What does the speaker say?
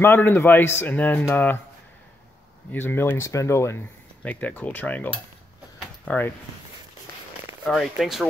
Mount it in the vise and then use a milling spindle and make that cool triangle. All right. Thanks for